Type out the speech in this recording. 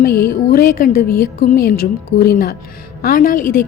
ஊரே கண்டு வியக்கும் என்றும் கூறினாள். ஆனால் இதை